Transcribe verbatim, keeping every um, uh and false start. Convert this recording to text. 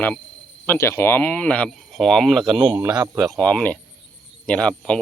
นะครับ มันจะหอมนะครับ หอมแล้วก็นุ่มนะครับ เผือกหอมเนี่ย เนี่ยนะครับผม